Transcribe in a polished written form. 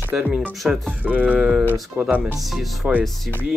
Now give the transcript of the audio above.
Termin przed składamy swoje CV.